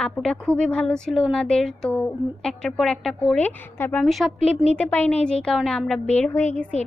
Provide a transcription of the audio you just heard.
আপুটা খুবই ভালো ছিল ওনাদের। তো একটার পর একটা করে তারপর আমি সব ক্লিপ নিতে পারি নাই, যেই কারণে আমরা বের হয়ে গেছি।